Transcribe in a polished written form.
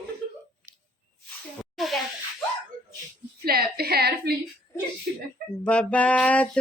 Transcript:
Flap hair flip. বাবা।